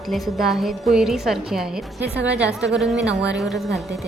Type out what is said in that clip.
सुद्धा आहेत, कुयरीसारखे आहेत. हे सगळं जास्त करून मी नऊवारीवरच घालते.